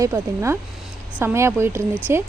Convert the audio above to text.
பார்த்திங்கன்னா செம்மையாக போயிட்டு இருந்துச்சு.